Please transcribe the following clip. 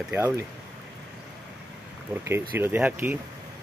Te hable. Porque si los deja aquí,